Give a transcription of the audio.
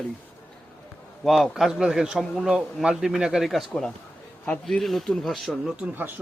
Wow, কাজগুলো দেখেন, সম্পূর্ণ মাল্টি মিনাকারি কাজ করা। হাতির নতুন ভার্সন, নতুন ভার্সন।